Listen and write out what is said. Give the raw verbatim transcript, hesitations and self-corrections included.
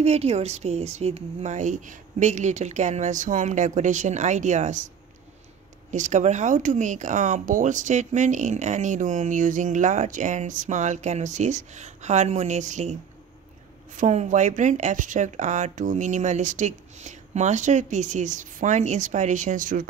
Elevate your space with my Big Little Canvas home decoration ideas. Discover how to make a bold statement in any room using large and small canvases harmoniously. From vibrant abstract art to minimalistic masterpieces, find inspirations to